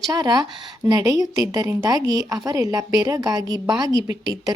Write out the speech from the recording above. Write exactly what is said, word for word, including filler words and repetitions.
ಪ್ರಚಾರ ನಡೆಯುತ್ತಿದ್ದರಿಂದಾಗಿ ಅವರೆಲ್ಲ ಬೆರಗಾಗಿ ಬಾಗಿ ಬಿಟ್ಟಿದ್ದರು.